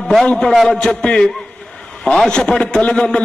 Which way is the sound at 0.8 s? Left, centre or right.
Centre.